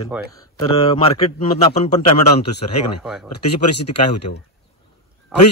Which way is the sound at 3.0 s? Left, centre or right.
Centre.